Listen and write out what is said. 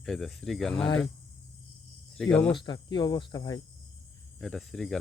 এই যে শ্রীগাল না? ভাই, কি অবস্থা, কি অবস্থা ভাই! এটা শ্রীগাল।